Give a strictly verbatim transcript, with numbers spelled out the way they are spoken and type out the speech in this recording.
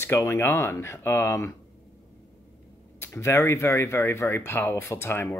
Going on. Um, very, very, very, very powerful time we're